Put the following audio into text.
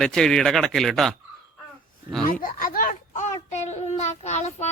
ചെടിയുടെ കടക്കല് കേട്ടാ. അത് ഹോട്ടൽ ഉണ്ടാക്കാനുള്ള.